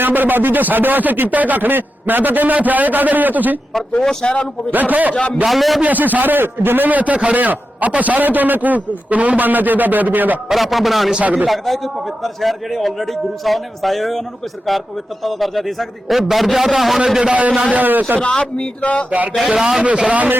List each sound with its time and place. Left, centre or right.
0.0 s a man's voice: right
1.3 s a man's voice: right
3.7 s a man's voice: centre
4.7 s a man's voice: right
5.1 s speech: left
5.5 s a man's voice: centre
5.8 s a man's voice: right
10.5 s a man's voice: centre
11.2 s a man's voice: right
11.4 s a man's voice: centre
17.7 s a man's voice: right
18.2 s speech: left
19.5 s a man's voice: centre
19.8 s a man's voice: right